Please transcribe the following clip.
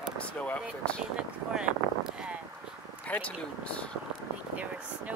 Snow outfit. They looked more like Pantaloons. Like they were snow.